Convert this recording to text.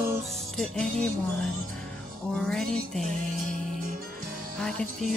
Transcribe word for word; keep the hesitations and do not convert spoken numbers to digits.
To anyone or anything. I can feel.